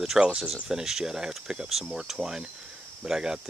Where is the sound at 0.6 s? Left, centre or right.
Centre.